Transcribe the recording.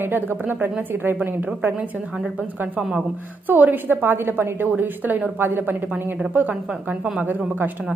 அதுக்கப்புறம் தான் ப்ரெக்னன்சிக்கு ட்ரை பண்ணிக்கிட்டு ப்ரெக்னன்சி வந்து 100% கன்ஃபார்ம் ஆகும். ஸோ ஒரு விஷயத்தை பாதியில் பண்ணிட்டு ஒரு விஷயத்தில் இன்னொரு பாதியில் பண்ணிட்டு பண்ணிக்கின்றப்போ கன்ஃபார்ம் ஆகிறது ரொம்ப கஷ்டம் தான்.